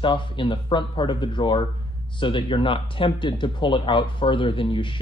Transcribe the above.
Stuff in the front part of the drawer so that you're not tempted to pull it out further than you should.